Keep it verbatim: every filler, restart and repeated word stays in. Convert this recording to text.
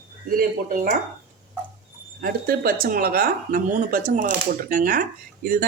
இதிலே போட்டுடலாம். அடுத்து பச்சை மிளகா, நான் மூணு பச்சை மிளகா போட்டிருக்கேங்க. இதுதான்.